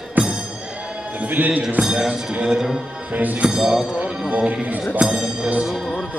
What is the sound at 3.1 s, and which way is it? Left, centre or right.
Speech, right.